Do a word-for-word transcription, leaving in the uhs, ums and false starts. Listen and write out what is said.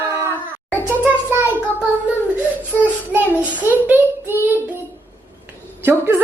Arkadaşlar, babamın süslemesi bitti. Bitti. Çok güzel.